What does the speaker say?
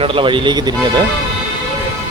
വഴിയിലേക്ക് തിരിഞ്ഞത്.